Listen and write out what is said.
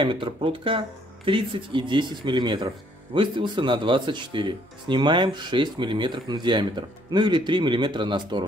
Диаметр прутка 30 и 10 мм. Выставился на 24. Снимаем 6 мм на диаметр, ну или 3 мм на сторону.